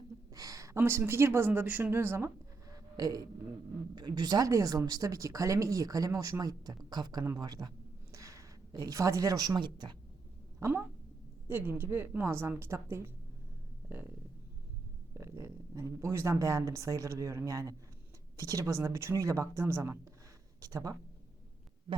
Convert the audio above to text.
Ama şimdi fikir bazında düşündüğün zaman güzel de yazılmış tabii ki. Kalemi iyi. Kalemi hoşuma gitti Kafka'nın bu arada. İfadeleri hoşuma gitti. Ama dediğim gibi muazzam bir kitap değil. Böyle, hani o yüzden beğendim sayılır diyorum yani. Fikir bazında bütünüyle baktığım zaman kitaba.